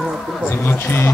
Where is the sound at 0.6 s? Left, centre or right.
Left.